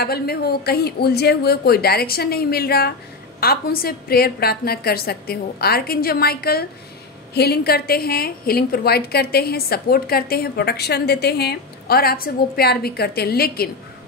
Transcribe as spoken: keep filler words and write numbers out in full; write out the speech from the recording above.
में हो, कहीं उलझे हुए, कोई डायरेक्शन नहीं मिल रहा, आप उनसे प्रेयर प्रार्थना कर सकते हो। Archangel Michael healing करते हैं, हीलिंग प्रोवाइड करते हैं, सपोर्ट करते हैं, प्रोटेक्शन देते हैं और आपसे वो प्यार भी करते हैं। लेकिन।